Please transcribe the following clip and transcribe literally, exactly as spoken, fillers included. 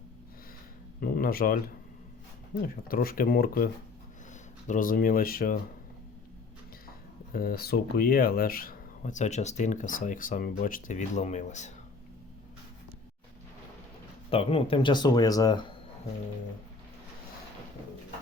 Ну, на жаль, ну, як трошки моркви. Зрозуміло, що е, соку є, але ж оця частинка, як самі бачите, відломилася. Так, ну, тимчасово я за, е,